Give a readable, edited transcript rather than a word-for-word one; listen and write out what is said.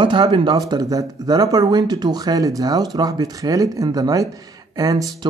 What happened after that? The robber went to Khalid's house، راح بيت خالد، in the night and stole.